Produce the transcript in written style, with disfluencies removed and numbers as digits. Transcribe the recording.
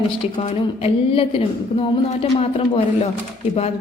അനുഷ്ഠിക്കാനും എല്ലാത്തിനും. ഇപ്പോൾ നോമ്പ് നോറ്റ മാത്രം പോരല്ലോ, ഇബാദത്ത്.